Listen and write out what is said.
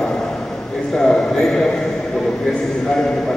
Estas becas de lo que es secundaria.